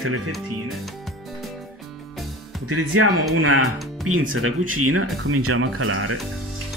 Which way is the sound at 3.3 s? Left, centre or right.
Right.